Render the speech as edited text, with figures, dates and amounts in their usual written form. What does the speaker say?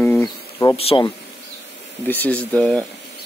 Robson. This is the